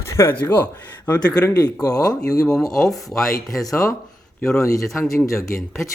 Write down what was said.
그래가지고 아무튼 그런 게 있고 여기 보면 off white 해서 요런 이제 상징적인 패치.